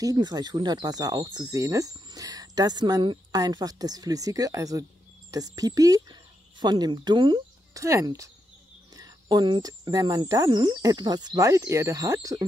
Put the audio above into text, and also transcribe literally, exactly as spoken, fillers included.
Friedensreich Hundertwasser auch zu sehen ist, dass man einfach das Flüssige, also das Pipi, von dem Dung trennt. Und wenn man dann etwas Walderde hat,